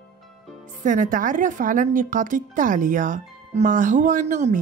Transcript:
سنتعرف على النقاط التالية. ما هو نومي؟